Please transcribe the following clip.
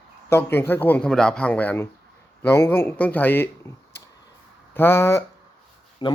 ตอกจนไขควงธรรมดาพังไปอันนึง เราต้องใช้ ถ้า